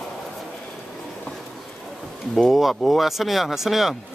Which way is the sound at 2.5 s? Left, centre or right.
Centre.